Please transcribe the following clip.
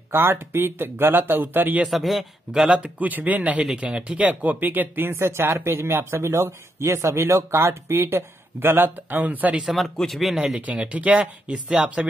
काट पीट गलत उत्तर ये सभी गलत कुछ भी नहीं लिखेंगे, ठीक है। कॉपी के 3 से 4 पेज में आप सभी लोग ये सभी लोग काट पीट गलत आंसर इस समय कुछ भी नहीं लिखेंगे, ठीक है। इससे आप सभी।